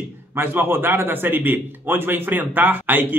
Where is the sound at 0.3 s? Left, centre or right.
Right.